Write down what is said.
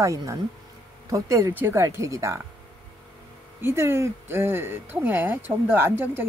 있는 돛대를 제거할 계획이다. 이들 통해 좀 더 안정적인.